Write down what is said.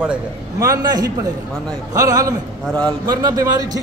पड़ेगा, मानना ही पड़ेगा, मानना ही हर हाल में, हर हाल, वरना बीमारी ठीक।